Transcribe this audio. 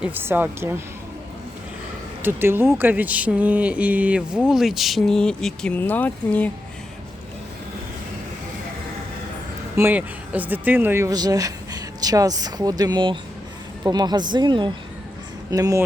І всякі. Тут і луковичні, і вуличні, і кімнатні. Ми з дитиною вже час ходимо по магазину. Не можемо.